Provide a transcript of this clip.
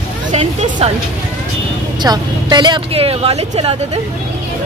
37 साल। अच्छा, पहले आपके वालिद चलाते थे?